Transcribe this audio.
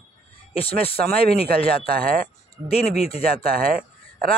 इसमें समय भी निकल जाता है, दिन बीत जाता है।